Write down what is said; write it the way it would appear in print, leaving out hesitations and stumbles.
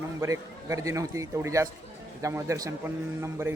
Number एक गर्दी नव्हती तेवढी जास्त, त्याच्यामुळे दर्शन पण नंबर एक.